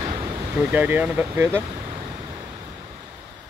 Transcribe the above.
Shall we go down a bit further?